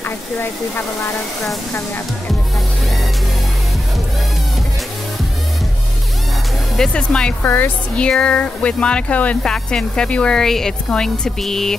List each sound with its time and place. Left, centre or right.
0.4 s speech: left
6.9 s speech: centre
7.4 s a woman's voice: left
7.9 s speech: centre
9.4 s speech: centre